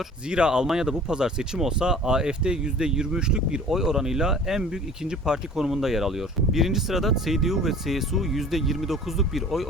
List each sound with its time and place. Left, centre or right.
0.3 s speech: right
3.7 s speech: centre
5.5 s speech: centre